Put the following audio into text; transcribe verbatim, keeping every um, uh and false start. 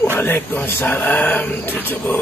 Waalaikumsalam, cucuku.